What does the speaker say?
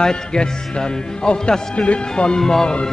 Seit gestern auf das Glück von morgen.